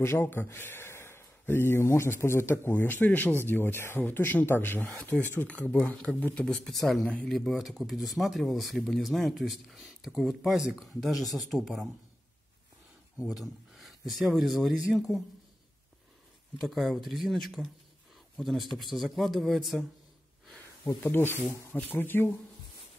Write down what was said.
Жалко. И можно использовать такую. Что я решил сделать? Вот точно так же. То есть тут как будто бы специально либо такое предусматривалось, либо не знаю. То есть такой вот пазик даже со стопором. Вот он. То есть я вырезал резинку. Вот такая вот резиночка. Вот она сюда просто закладывается. Вот подошву открутил.